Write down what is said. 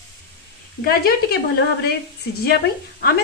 ଗାଜର ଟିକେ ଭଲ ଭାବରେ ସିଝିବା ପାଇଁ ଆମେ।